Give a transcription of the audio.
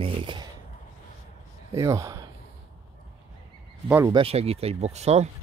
Még. Jó. Balú besegít egy boxszal.